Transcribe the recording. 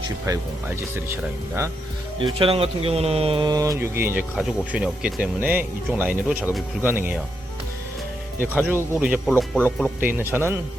G80 RG3 차량입니다. 이 차량 같은 경우는 여기 이제 가죽 옵션이 없기 때문에 이쪽 라인으로 작업이 불가능해요. 이제 가죽으로 이제 볼록볼록볼록 되어 있는 차는